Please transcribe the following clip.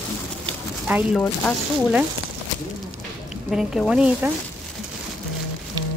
Hay LOL azules. Miren qué bonita.